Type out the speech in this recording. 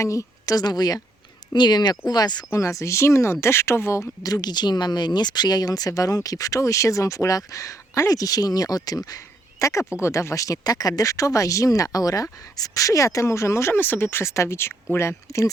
To znowu ja. Nie wiem jak u Was, u nas zimno, deszczowo, drugi dzień mamy niesprzyjające warunki, pszczoły siedzą w ulach, ale dzisiaj nie o tym. Taka pogoda, właśnie taka deszczowa, zimna aura sprzyja temu, że możemy sobie przestawić ule. Więc